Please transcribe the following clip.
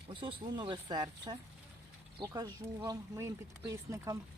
Ось ось лунове серце. Покажу вам, моїм підписникам.